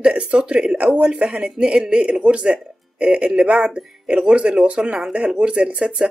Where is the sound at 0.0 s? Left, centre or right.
Right.